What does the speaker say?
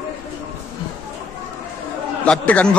Laddu confirm.